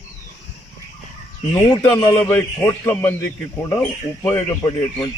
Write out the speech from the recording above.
140 కోట్ల మందికి కూడా ఉపయోగపడేటువంటి.